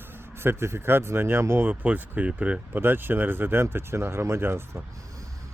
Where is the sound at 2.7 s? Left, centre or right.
Right.